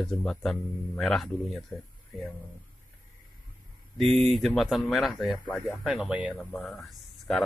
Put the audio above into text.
Jembatan Merah dulunya tuh ya. Yang di Jembatan Merah tuh ya, Plaza apa yang namanya, nama sekarang.